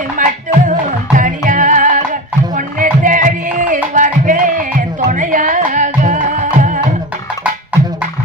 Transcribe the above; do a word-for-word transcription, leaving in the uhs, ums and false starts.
மட்டும் தனியாக உன்னை தேடி வருவேன் துணையாக.